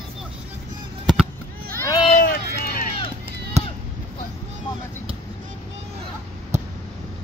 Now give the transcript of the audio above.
Good, Johnny. Come on, Matthew.